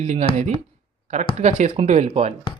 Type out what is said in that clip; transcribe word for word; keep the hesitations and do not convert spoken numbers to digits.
Building అనేది కరెక్ట్గా చేసుకుంటూ వెళ్ళిపోవాలి.